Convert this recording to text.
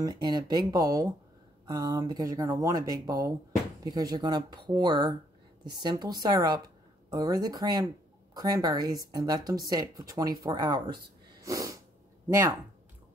In a big bowl, because you're going to want a big bowl, because you're going to pour the simple syrup over the cranberries and let them sit for 24 hours. Now,